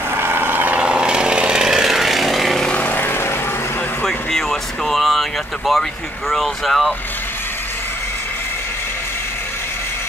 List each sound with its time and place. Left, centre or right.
0.1 s vehicle: right
0.7 s chainsaw: centre
2.7 s vehicle: left
4.0 s a sound: centre
5.7 s speech: centre